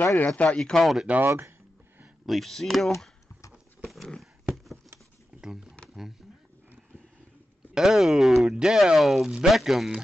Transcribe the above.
I thought you called it, dog. Leaf seal. Odell Beckham.